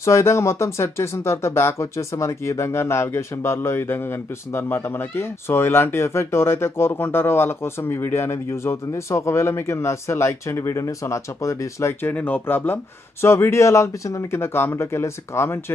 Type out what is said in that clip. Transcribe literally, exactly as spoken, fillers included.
So ఈ విధంగా మొత్తం సెట్ చేసిన తర్వాత బ్యాక్ వచ్చేస్తే మనకి ఈ విధంగా నావిగేషన్ బార్ లో ఈ విధంగా కనిపిస్తుంది అనమాట మనకి. సో ఇలాంటి ఎఫెక్ట్ ఎవరైతే కోరుకుంటారో వాళ్ళ కోసం ఈ వీడియో అనేది యూజ్ అవుతుంది. సో ఒకవేళ మీకు నచ్చితే లైక్ చేయండి వీడియోని, సో నచ్చకపోతే డిస్లైక్ చేయండి, no problem. So video ఎలా అనిపించిందని కింద కామెంట్లోకి వెళ్ళేసి కామెంట్ చేయండి.